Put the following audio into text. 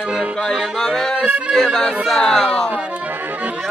І навесні весела.